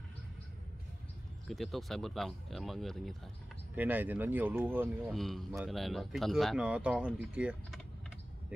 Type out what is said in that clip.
Cứ tiếp tục xoay một vòng cho mọi người nhìn thấy. Cái này thì nó nhiều lu hơn các bạn. Ừ, mà cái này là kích thước nó to hơn cái kia.